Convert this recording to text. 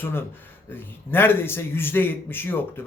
neredeyse %70'i yoktu.